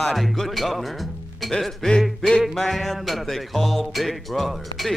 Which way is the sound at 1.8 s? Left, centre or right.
Centre.